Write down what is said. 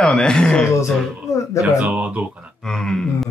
よね。そうそうそう。だから、矢沢はどうかな。うん。